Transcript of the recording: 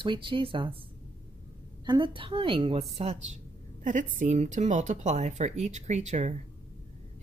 Sweet Jesus. And the tying was such that it seemed to multiply for each creature.